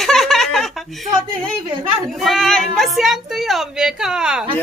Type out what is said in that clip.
Chaw te hei ve kha. Nia, in va siam tui awm ve kha.